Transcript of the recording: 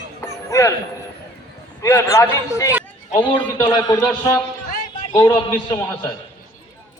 12 Rajib Singh, অবর বিদ্যালয় পরিদর্শক গৌরব মিশ্র মহাশয়।